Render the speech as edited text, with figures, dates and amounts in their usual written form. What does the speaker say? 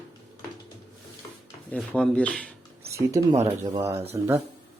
F11 CD mi var acaba ağzında?